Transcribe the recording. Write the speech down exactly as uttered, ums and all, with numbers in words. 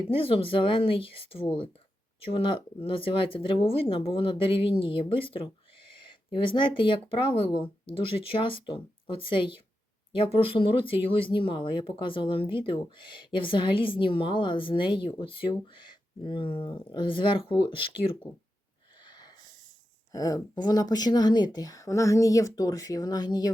Під низом зелений стволик. Чи вона називається древовидна, бо вона дерев'яніє швидко. І ви знаєте, як правило, дуже часто оцей, я в прошлому році його знімала, я показувала вам відео, я взагалі знімала з неї оцю зверху шкірку. Бо вона починає гнити. Вона гніє в торфі, вона гніє.